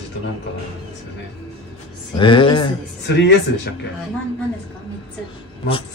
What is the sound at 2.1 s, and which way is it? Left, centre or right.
Speech, centre.